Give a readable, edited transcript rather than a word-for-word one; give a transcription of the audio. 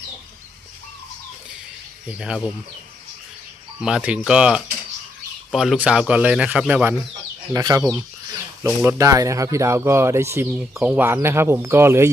นี่นะครับผม มาถึงก็ ป้อนลูกสาวก่อนเลยนะครับ แม่หวันนะครับ ผม ลงรถได้นะครับ พี่ดาวก็ได้ชิมของหวานนะครับ ผมก็เหลือ